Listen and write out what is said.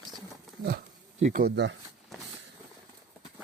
Да, тільки одна.